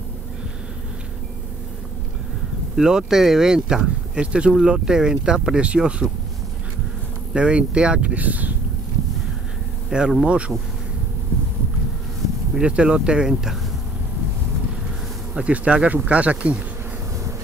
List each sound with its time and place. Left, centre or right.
2.7 s speech: centre
7.3 s speech: centre
9.8 s speech: centre
12.5 s speech: centre
15.3 s speech: centre